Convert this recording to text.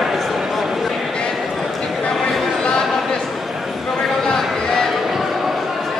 Think about where you're going to land on this. Think about where you're going to land. Yeah.